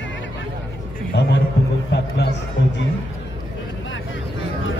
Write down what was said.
Nomor punggung 14 Oji.